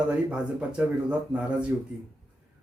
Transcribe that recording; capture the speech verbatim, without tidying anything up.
भाजपाच्या विरोधात नाराजी होती.